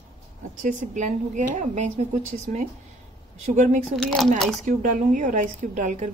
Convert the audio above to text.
अच्छे से ब्लेंड हो गया है। अब मैं इसमें कुछ शुगर मिक्स हो गई है। अब मैं आइस क्यूब डालूंगी और आइस क्यूब डालकर।